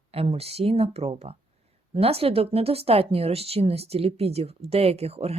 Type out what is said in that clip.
Емульсійна проба. Внаслідок недостатньої розчинності ліпідів в деяких